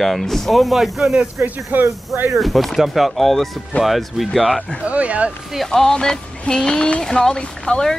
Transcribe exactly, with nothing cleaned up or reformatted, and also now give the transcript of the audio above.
Guns. Oh my goodness, Grace, your color is brighter. Let's dump out all the supplies we got. Oh yeah, let's see all this paint and all these colors.